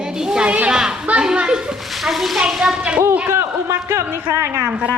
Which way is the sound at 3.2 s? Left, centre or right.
Right.